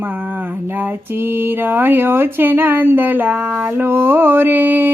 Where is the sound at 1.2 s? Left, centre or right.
Right.